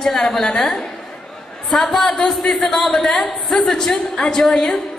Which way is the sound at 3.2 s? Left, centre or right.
Left.